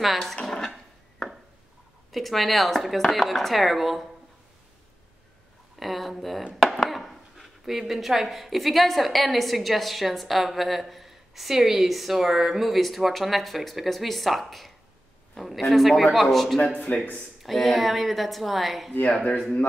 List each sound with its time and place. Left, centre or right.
0.0 s speech: centre
0.4 s a sound: centre
2.1 s speech: centre
5.8 s speech: centre
6.5 s chopping: centre
6.9 s speech: centre
16.8 s speech: centre
17.4 s speech: centre